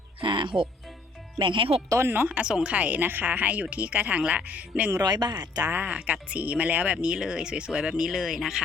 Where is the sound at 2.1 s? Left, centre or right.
Right.